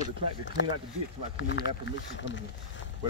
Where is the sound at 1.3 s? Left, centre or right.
Left.